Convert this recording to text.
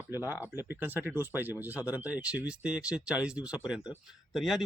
आपल्याला आपल्या पिकांसाठी डोस पाहिजे, म्हणजे साधारणतः 120 ते 140 दिवसापर्यंत. तर या.